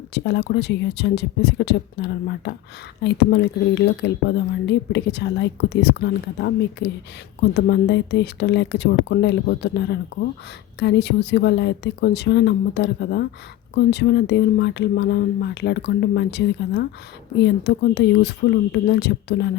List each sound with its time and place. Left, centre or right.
0.1 s speech: left